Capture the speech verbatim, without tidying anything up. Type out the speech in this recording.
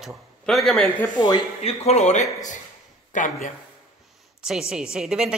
Praticamente poi il colore cambia. Sì, sì, sì, diventa.